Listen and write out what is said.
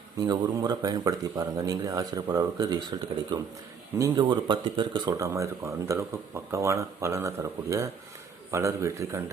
நீங்கள் ஒரு முறை பயன்படுத்தி பாருங்கள், நீங்களே ஆச்சரியப்படுற அளவுக்கு ரிசல்ட் கிடைக்கும். நீங்கள் ஒரு 10 பேருக்கு சொல்கிற மாதிரி இருக்கும். அந்தளவுக்கு பக்கவான பலனை தரக்கூடிய பலர் வெற்றி கண்ட.